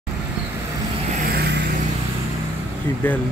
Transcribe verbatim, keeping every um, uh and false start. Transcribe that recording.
Ki bèl.